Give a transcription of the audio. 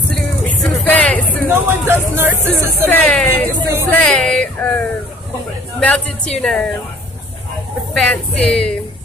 Souffle. No one does narcissism. Souffle of melted tuna with fancy.